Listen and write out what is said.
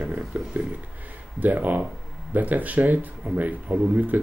Nem történik. De a betegsejt, amely alul működik,